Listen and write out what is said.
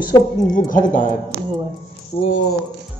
इसका वो घर कहाँ है? वो।